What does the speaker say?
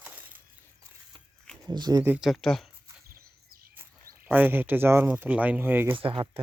যে দিকটা একটা পায়ে হেঁটে যাওয়ার মতো লাইন হয়ে গেছে হাঁটতে।